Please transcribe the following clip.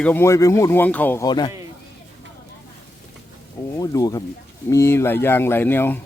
ขโมยไปหูดห่วงเขาเขานะ โอ้ดูครับ มีหลายอย่างหลายแนว